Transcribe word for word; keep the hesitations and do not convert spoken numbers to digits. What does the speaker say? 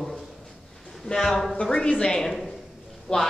Now, the reason why